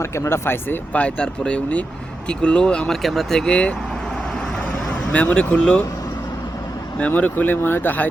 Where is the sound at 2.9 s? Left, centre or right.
Centre.